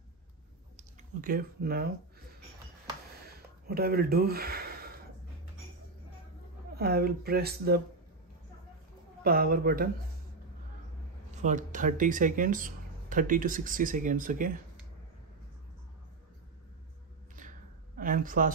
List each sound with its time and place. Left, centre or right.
0.7 s a sound: right
3.6 s speech: right
6.7 s speech: right
9.2 s speech: right
11.4 s speech: right
17.9 s speech: right